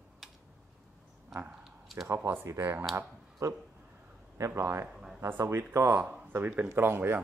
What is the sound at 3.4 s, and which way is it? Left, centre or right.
Speech, right.